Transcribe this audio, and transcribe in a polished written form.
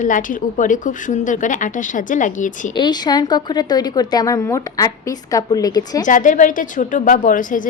লাঠির উপরে খুব সুন্দর করে আটার সাহায্যে লাগিয়েছি। এই শয়ন কক্ষটা তৈরি করতে আমার মোট 8 পিস কাপড় লেগেছে। যাদের বাড়িতে ছোট বা বড় সাইজের